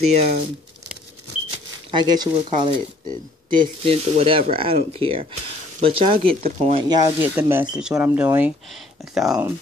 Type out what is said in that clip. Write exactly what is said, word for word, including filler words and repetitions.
The, um, I guess you would call it the distance or whatever. I don't care. But y'all get the point. Y'all get the message, what I'm doing. So.